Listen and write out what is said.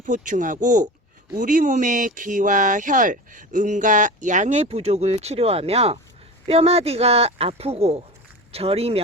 보충하고 우리 몸의 기와 혈, 음과 양의 부족을 치료하며 뼈마디가 아프고 저리며.